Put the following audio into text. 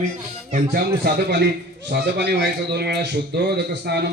पंचामृत साधं पाणी, साधं पाणी व्हायचं दोन वेळा. शुद्धोदक स्नान.